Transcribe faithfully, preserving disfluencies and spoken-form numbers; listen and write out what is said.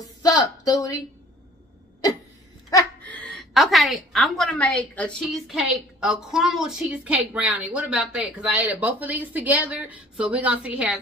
What's up, Thootie? Okay, I'm gonna make a cheesecake, a caramel cheesecake brownie. What about that? Because I added both of these together, so we're gonna see how it